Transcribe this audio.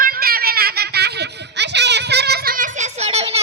द्यावे लागत आहे. अशा या सर्व समस्या सोडविण्यात.